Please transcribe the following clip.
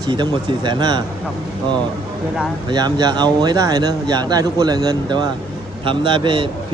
ฉีดทั้งหมด 450,000 ครับ ก็ เวลา พยายามจะเอาให้ได้นะอยากได้ทุกคนแหละเงิน แต่ว่าทำได้ไป